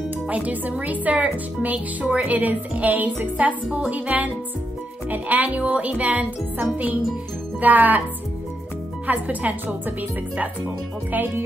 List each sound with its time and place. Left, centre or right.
0.3 s speech: right
7.6 s speech: right
9.0 s speech: right